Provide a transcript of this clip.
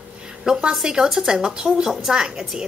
68497就係我 total 爭人嘅錢。